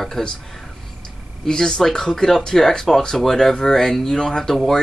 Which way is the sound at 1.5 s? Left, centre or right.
Centre.